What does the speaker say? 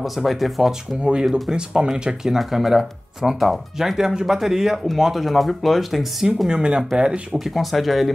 Você vai ter fotos com ruído, principalmente aqui na câmera frontal. Já em termos de bateria, o Moto G9 Plus tem 5.000 mAh, o que concede a ele